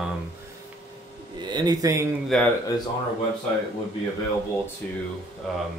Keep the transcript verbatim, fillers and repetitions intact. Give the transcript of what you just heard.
Um, anything that is on our website would be available to um,